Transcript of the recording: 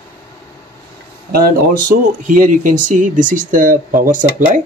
And also here you can see this is the power supply.